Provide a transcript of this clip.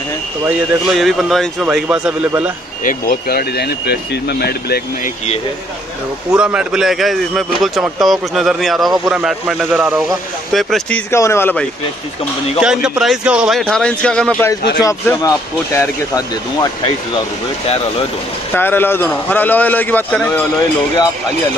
तो भाई ये देख लो, ये भी 15 इंच में भाई के पास अवेलेबल है। एक बहुत प्यारा डिजाइन है प्रेस्टीज में, मैट ब्लैक में एक ये है। देखो पूरा मैट ब्लैक है, इसमें बिल्कुल चमकता हुआ कुछ नजर नहीं आ रहा होगा, पूरा मैट मैट नजर आ रहा होगा। तो ये प्रेस्टीज का होने वाला भाई, प्रेस्टीज कंपनी का। क्या इनका प्राइस क्या होगा भाई? 18 इंच का अगर मैं प्राइस पूछूं आपसे? मैं आपको टायर के साथ दे दूंगा 28,000 रुपए, टायर अलॉय दोनों। टायर अलॉय दोनों। और अलॉय की बात करें? अलॉय लोगे आप खाली।